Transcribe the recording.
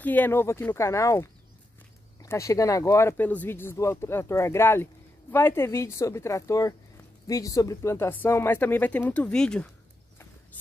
Que é novo aqui no canal, tá chegando agora pelos vídeos do Trator Agrale, vai ter vídeo sobre trator, vídeo sobre plantação, mas também vai ter muito vídeo.